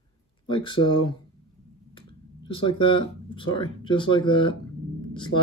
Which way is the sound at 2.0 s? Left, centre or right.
Centre.